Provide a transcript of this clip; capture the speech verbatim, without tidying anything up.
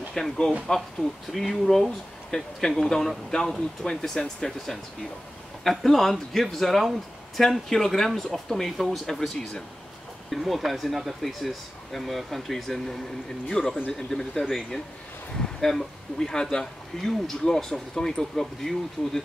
It can go up to three euros, it can go down, down to twenty cents, thirty cents a kilo. A plant gives around ten kilograms of tomatoes every season. In Malta, as in other places, um, uh, countries in, in, in Europe, in the, in the Mediterranean, um, we had a huge loss of the tomato crop due to the